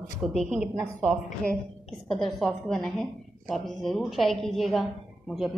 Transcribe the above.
इसको देखें कितना सॉफ्ट है, किस कदर सॉफ्ट बना है। तो आप इसे ज़रूर ट्राई कीजिएगा। मुझे।